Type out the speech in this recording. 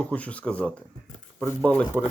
Хочу сказати. Придбали.